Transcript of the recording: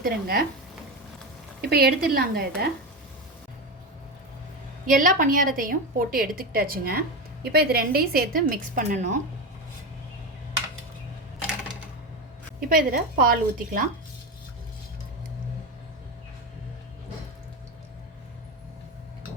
எடுத்துருங்க. இப்போ எடுத்துடலாங்க. இதை எல்லா பணியாரத்தையும் போட்டு எடுத்துக்கிட்டாச்சுங்க. இப்போ இது ரெண்டையும் சேர்த்து மிக்ஸ் பண்ணணும். இப்போ இதில் பால் ஊற்றிக்கலாம்.